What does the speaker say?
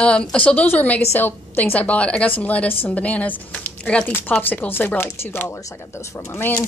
So those were mega sale things I bought. I got some lettuce, some bananas. I got these popsicles. They were like $2. I got those from my man.